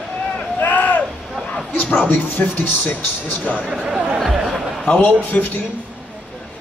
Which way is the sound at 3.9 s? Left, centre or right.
Right.